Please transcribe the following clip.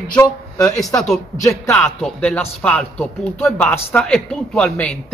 È stato gettato dell'asfalto, punto e basta, e puntualmente.